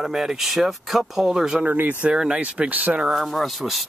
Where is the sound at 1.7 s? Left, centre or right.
Right.